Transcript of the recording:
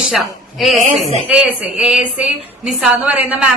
ASI Nisa എന്ന് പറയുന്ന മാം.